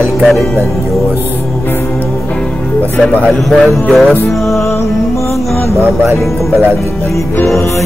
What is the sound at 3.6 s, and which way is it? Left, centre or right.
Music, centre.